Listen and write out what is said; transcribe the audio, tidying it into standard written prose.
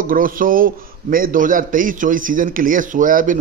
Grosso में 2023-24 season के लिए सोयाबीन।